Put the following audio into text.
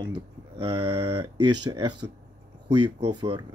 De eerste echte goede cover.